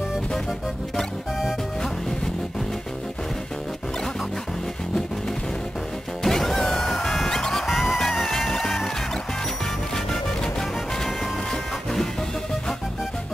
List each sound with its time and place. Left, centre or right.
6.2 s music: centre
7.6 s music: centre